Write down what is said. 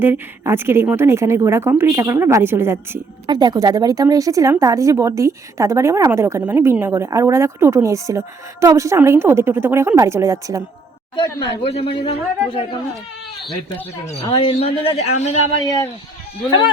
আজকের এই মতন এখানে ঘোরা কমপ্লিট, এখন আমরা বাড়ি চলে যাচ্ছি। আর দেখো যাদের বাড়িতে আমরা এসেছিলাম তার যে বড়দি, তাদের বাড়ি আবার আমাদের ওখানে মানে বীরনগরে। আর ওরা দেখো টোটো নিয়ে এসেছিলো। তো অবশেষে আমরা কিন্তু ওদের টোটোতে করে এখন বাড়ি চলে যাচ্ছিলাম। আমার।